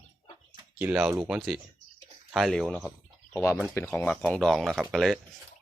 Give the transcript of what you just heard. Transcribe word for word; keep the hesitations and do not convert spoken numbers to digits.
กินแล้วลูกมันสิ ถ่ายเหลวนะครับ เพราะว่ามันเป็นของหมักของดองนะครับ ก็เลย